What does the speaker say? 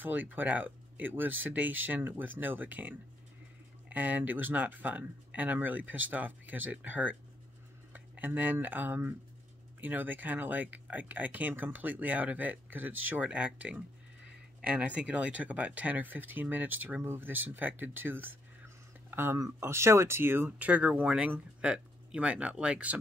Fully put out. It was sedation with Novocaine, and it was not fun. And I'm really pissed off because it hurt. And then, you know, they kind of like, I came completely out of it because it's short acting. And I think it only took about 10 or 15 minutes to remove this infected tooth. I'll show it to you. Trigger warning that you might not like some.